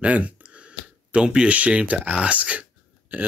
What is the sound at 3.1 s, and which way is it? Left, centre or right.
Speech, right.